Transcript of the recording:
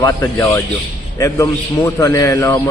વાત જ જવા દો, એકદમ સ્મૂથ અને.